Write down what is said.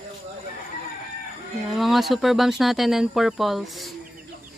Yan, mga super bumps natin and purples.